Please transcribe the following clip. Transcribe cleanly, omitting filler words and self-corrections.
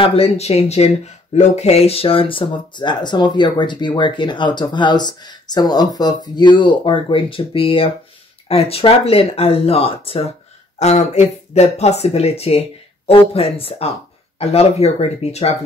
Traveling, changing location. Some of you are going to be working out of house. Some of you are going to be traveling a lot. If the possibility opens up, a lot of you are going to be traveling.